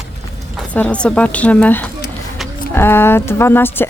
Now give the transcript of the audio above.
Zaraz zobaczymy. 12.